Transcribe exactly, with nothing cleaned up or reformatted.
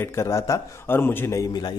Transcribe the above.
कर रहा था और मुझे नहीं मिला।